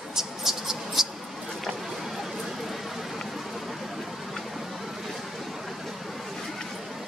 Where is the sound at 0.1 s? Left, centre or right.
Centre.